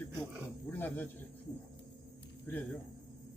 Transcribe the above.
우리나라에서 제일 큰 거. 그래요.